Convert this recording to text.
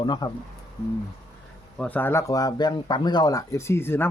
เนาะครับ พอสายแล้วก็ว่าแบ่งปันคือเก่าล่ะ FC ซื้อนำ